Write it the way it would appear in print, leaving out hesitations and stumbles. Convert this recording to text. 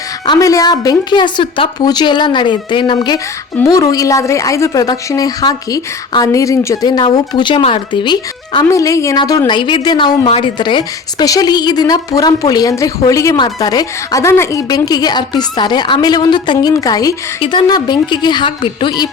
ಆಮೇಲೆ ಆ ಬೆಂಕಿಯ ಸುತ್ತ ಪೂಜೆ ಎಲ್ಲ ನಡೆಯುತ್ತೆ. ನಮಗೆ 3 ಇಲ್ಲಾಂದ್ರೆ 5 ಪ್ರದಕ್ಷಿಣೆ ಹಾಕಿ ಆ ನೀರಿನ ಜೊತೆ ನಾವು ಪೂಜೆ ಮಾಡ್ತೀವಿ. ಆಮೇಲೆ ಏನಾದರೂ ನೈವೇದ್ಯ ನಾವು ಮಾಡಿದರೆ, ಸ್ಪೆಷಲಿ ಈ ದಿನ ಪೂರಂಪೋಳಿ ಅಂದರೆ ಹೋಳಿಗೆ ಮಾಡ್ತಾರೆ, ಅದನ್ನು ಈ ಬೆಂಕಿಗೆ ಅರ್ಪಿಸ್ತಾರೆ. ಆಮೇಲೆ ಒಂದು ತೆಂಗಿನಕಾಯಿ ಇದನ್ನ ಬೆಂಕಿಗೆ ಹಾಕ್ಬಿಟ್ಟು ಈ